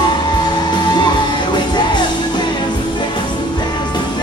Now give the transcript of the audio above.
We dance and dance and dance and dance.